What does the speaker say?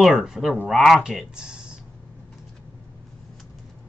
For the Rockets.